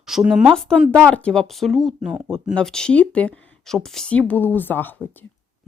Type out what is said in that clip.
Що нема стандартів абсолютно, от навчити, щоб всі були у захваті.